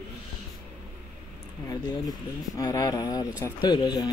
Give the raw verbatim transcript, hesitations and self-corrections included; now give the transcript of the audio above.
ఆడ దిగాలి ఇప్పుడు. రా రా రా, చస్తావు ఈరోజు.